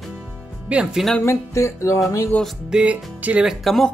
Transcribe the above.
Bien, finalmente los amigos de Chile Pesca.